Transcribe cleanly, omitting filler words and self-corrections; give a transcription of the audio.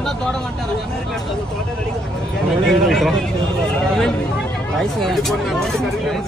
Rice.